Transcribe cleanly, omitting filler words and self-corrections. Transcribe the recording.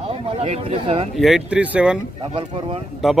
837. 837. 441. Double.